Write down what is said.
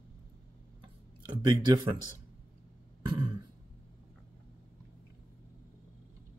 A big difference.